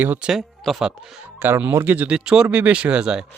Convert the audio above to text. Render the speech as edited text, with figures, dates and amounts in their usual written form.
এই হচ্ছে তফাৎ। কারণ মুরগি যদি চর্বি বেশি হয়ে যায়।